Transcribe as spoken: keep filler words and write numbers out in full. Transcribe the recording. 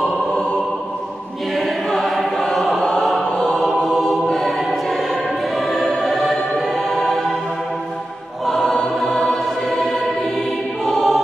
Niechaj chwała Bogu będzie w niebie, a na ziemi.